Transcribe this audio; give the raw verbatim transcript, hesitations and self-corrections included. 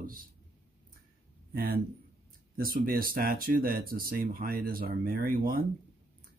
And this would be a statue that's the same height as our Mary one.